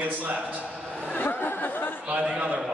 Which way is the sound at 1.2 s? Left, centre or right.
Left.